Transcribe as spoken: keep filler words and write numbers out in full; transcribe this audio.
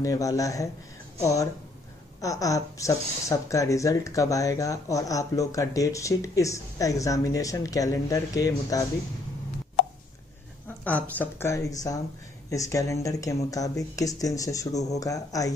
वाला है और आप सब सबका रिज़ल्ट कब आएगा और आप लोग का डेट शीट इस एग्ज़ामिनेशन कैलेंडर के मुताबिक आप सबका एग्ज़ाम इस कैलेंडर के मुताबिक किस दिन से शुरू होगा। आइए।